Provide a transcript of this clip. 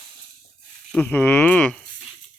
อือหือ